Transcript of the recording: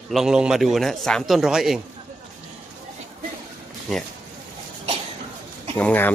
ลองลงมาดูนะ3ต้นร้อยเอง เนี่ย งามๆ